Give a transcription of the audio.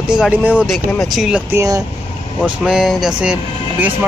गाड़ी में वो देखने में अच्छी लगती हैं। उसमें जैसे बेस।